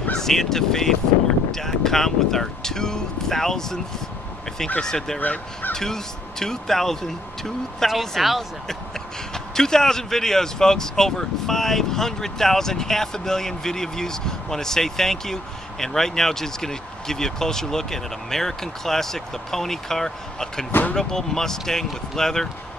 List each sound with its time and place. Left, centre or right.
0.1 s a man's voice: centre
5.2 s speech: left
5.7 s a man's voice: centre
8.6 s a man's voice: centre